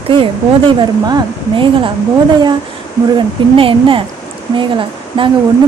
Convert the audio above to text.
போதை வருமா? மேகலா, போதையா? முருகன், பின்ன என்ன? மேகலா, நாங்கள் ஒன்று.